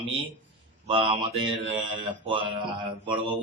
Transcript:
আমি বা আমাদের বড়বাবু।